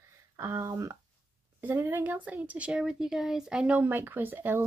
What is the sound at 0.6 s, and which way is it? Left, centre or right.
Speech, right.